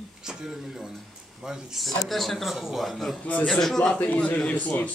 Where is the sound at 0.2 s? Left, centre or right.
Centre.